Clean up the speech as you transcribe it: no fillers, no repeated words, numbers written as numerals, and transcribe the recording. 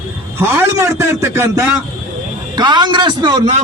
ಹಾಳು ಮಾಡ್ತಾ ಇರ್ತಕ್ಕಂಥ ಕಾಂಗ್ರೆಸ್ನವ್ರನ್ನ.